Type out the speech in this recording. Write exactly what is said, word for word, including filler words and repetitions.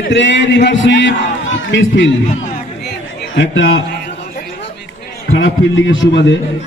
Reverse sweep, misfield, একটা খারাপ fielding এর সুবাদে।